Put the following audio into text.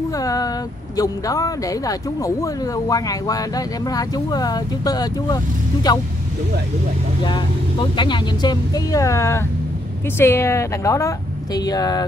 Dùng đó để là chú ngủ qua ngày qua đó em ra chú Châu. Đúng rồi, đúng rồi. Dạ, tôi cả nhà nhìn xem cái xe đằng đó đó thì.